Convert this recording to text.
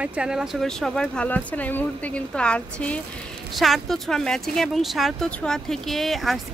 Channel. আশা করি সবাই ভালো আছেন। এই মুহূর্তে কিন্তু আছি সার্থ ছোঁয়া ম্যাচিং এবং সার্থ ছোঁয়া থেকে।